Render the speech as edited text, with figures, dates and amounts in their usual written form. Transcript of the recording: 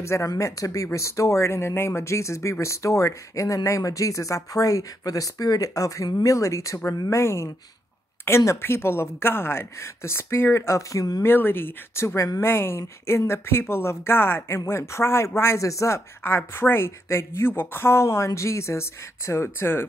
That are meant to be restored in the name of Jesus be restored in the name of Jesus. I pray for the spirit of humility to remain in the people of God, the spirit of humility to remain in the people of God. And when pride rises up, I pray that you will call on Jesus to